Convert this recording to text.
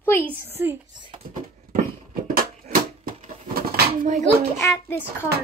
Please. Please. Oh my gosh. Look at this card.